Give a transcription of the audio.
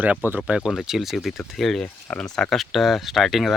70 ರೂಪಾಯಿಗೆ ಒಂದು ಚೀಲ ಸಿಗ್ತೈತಿ ಅಂತ ಹೇಳಿ ಅದನ್ನು ಸಾಕಷ್ಟು ಸ್ಟಾರ್ಟಿಂಗ್.